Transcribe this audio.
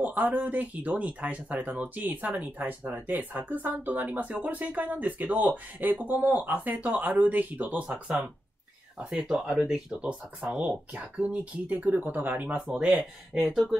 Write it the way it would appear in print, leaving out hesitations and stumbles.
アルデヒドに代謝された後、さらに代謝されて酢酸となりますよ。これ正解なんですけど、ここもアセトアルデヒドと酢酸。アセトアルデヒドと酢酸を逆に聞いてくることがありますので、特